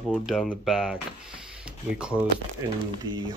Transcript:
Down the back, we closed in the